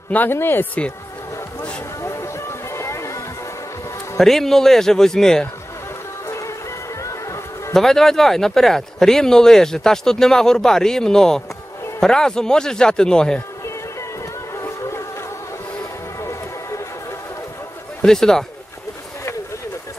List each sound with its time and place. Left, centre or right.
0.1 s speech: left
2.0 s music: left
4.2 s speech: centre
6.2 s music: left
7.7 s speech: centre
14.5 s boat: left
15.8 s music: left
18.0 s speech: centre